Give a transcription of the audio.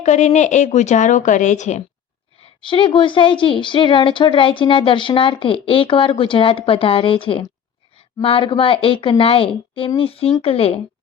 કરીને એ ગુજારો કરે છે. શ્રી ગોસાઈજી શ્રી રણછોડરાયજીના દર્શનાર્થે એકવાર ગુજરાત પધારે છે. માર્ગમાં એક નાઈ તેમની સિંક લે.